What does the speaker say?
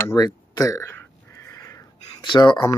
Right there. So I'm